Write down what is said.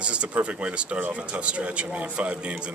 It's just the perfect way to start off a tough stretch. I mean, 5 games in.